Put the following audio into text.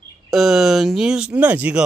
你那几个？